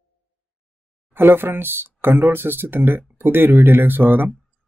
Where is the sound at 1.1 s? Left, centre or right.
Right.